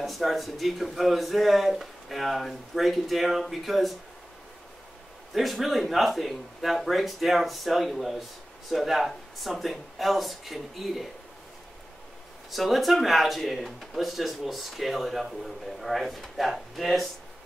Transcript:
Starts to decompose it and break it down, because there's really nothing that breaks down cellulose so that something else can eat it. So let's imagine, we'll scale it up a little bit, all right? That this